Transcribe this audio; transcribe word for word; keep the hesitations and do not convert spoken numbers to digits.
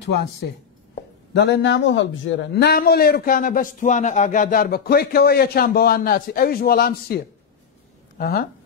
توان سێ. دەڵێ نامۆ هەڵبژێرە، نامۆ لێروکانە بەس توانە ئاگادار بە کۆیکەوە یەکان بەوان ناچی، ئەویش وەڵام سیە. ئەها.